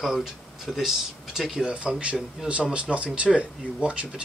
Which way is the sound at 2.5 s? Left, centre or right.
Right.